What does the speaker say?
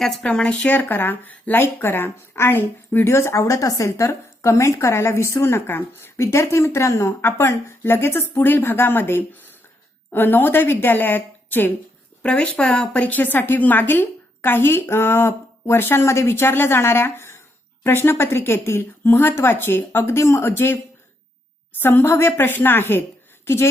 त्याचप्रमाणे शेअर करा, लाईक करा आणि व्हिडिओज आवडत असेल तर कमेंट करायला विसरू नका. विद्यार्थी मित्रांनो, आपण लगेचच पुढील भागामध्ये नवोदय विद्यालयाचे प्रवेश परीक्षेसाठी मागील काही वर्षांमध्ये विचारल्या जाणाऱ्या प्रश्नपत्रिकेतील महत्वाचे अगदी जे संभाव्य प्रश्न आहेत की जे.